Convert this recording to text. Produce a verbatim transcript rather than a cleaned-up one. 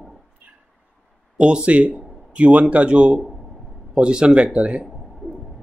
ओ से Q one का जो पोजीशन वेक्टर है।